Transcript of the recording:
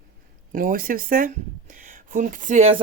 Ну, ось і все. Функція.